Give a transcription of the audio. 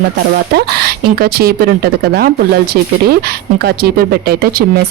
తర్వాత ఇంకా చీపురు ఉంటుంది కదా, పుల్లల చీపిరి, ఇంకా చీపురు పెట్టి అయితే చిమ్మేసి.